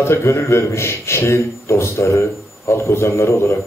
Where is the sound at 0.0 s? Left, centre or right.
Left.